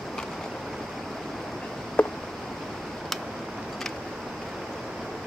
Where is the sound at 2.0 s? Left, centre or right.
Left.